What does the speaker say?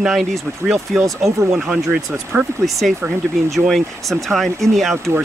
90s with RealFeels over 100, so it's perfectly safe for him to be enjoying some time in the outdoors.